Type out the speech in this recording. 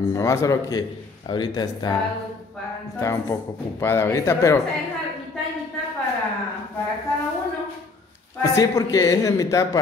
Mi mamá, solo que ahorita está un poco ocupada ahorita, pero vamos a dejar mitad y mitad para cada uno. Sí, porque es de mitad.